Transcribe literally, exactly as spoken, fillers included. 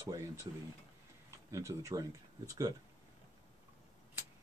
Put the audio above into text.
Way into the into the drink. It's good.